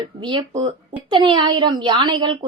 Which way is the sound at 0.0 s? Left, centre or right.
Centre.